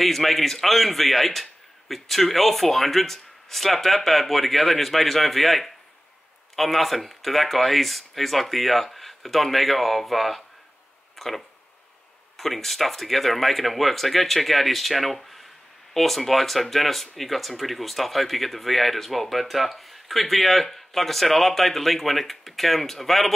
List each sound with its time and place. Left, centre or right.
0.0 s speech: centre